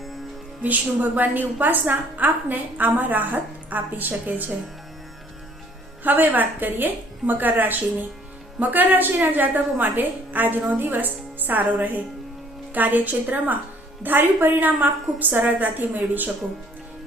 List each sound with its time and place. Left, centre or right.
0.6 s a woman's voice: right
6.0 s a woman's voice: right